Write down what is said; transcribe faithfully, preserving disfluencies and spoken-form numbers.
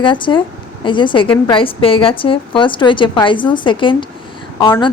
গেছে, এই যে সেকেন্ড প্রাইজ পেয়ে গেছে। ফার্স্ট হয়েছে ফাইজু, সেকেন্ড অর্ণ।